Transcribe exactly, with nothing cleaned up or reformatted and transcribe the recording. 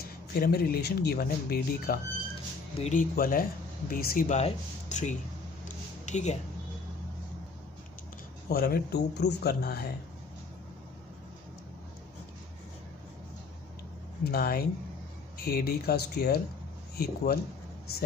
फिर हमें relation given है बी डी का, B D equal है B C by three, ठीक है, और हमें टू प्रूफ करना है। Nine A D का स्क्वायर इक्वल।